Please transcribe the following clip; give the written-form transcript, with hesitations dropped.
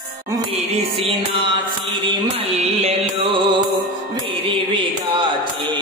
విరిసిన సిరిమల్లెలో విరివిగా.